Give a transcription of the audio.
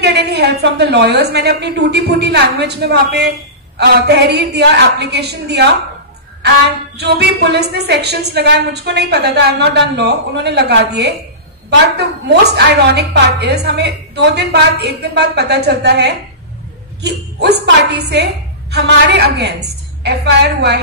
Get any help from the lawyers. मैंने अपनी टूटी फूटी लैंग्वेज में वहां पे तहरीर दिया, एप्लीकेशन दिया, एंड जो भी पुलिस ने सेक्शंस लगाए, मुझको नहीं पता था, I have not done law, उन्होंने लगा दिए। But the most ironic part is, हमें 2 दिन बाद, एक दिन बाद पता चलता है कि उस पार्टी से हमारे अगेंस्ट एफआईआर हुआ है।